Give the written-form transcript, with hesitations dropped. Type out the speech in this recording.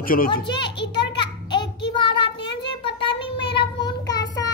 चलो। और ये इधर का एक ही बार आते हैं, ये पता नहीं मेरा फोन कैसा।